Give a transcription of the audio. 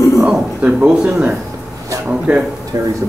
Oh, they're both in there. Okay. Terry's.